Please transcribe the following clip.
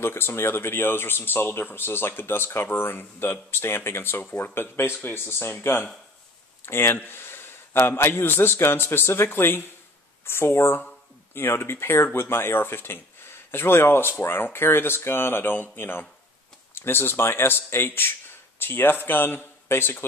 Look at some of the other videos, there's some subtle differences like the dust cover and the stamping and so forth, but basically it's the same gun. And I use this gun specifically for, you know, to be paired with my AR-15. That's really all it's for. I don't carry this gun. I don't, you know. This is my SHTF gun, basically.